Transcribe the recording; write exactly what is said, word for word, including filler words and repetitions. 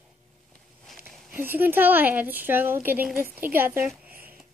As you can tell, I had to struggle getting this together.